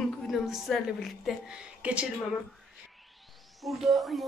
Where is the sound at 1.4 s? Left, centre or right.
Centre.